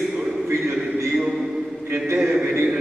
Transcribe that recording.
Il Figlio di Dio che deve venire.